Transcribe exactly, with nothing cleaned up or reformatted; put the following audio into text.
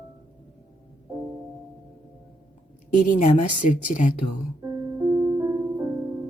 일이 남았을지라도.